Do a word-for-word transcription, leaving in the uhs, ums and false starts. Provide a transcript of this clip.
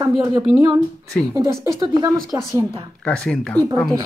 Cambios de opinión. Sí. Entonces, esto digamos que asienta. Asienta. Y protege.